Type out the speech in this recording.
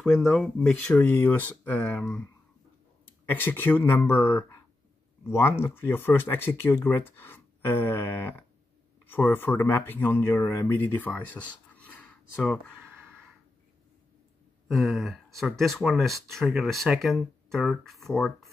Window, make sure you use execute number 1, your first execute grid for the mapping on your MIDI devices. So this one is trigger the second, third, fourth,